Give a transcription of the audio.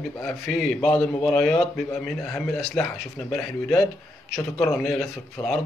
بيبقى في بعض المباريات بيبقى من اهم الأسلحة. شفنا امبارح الوداد شاط الكره اللي هي جت في العارضة.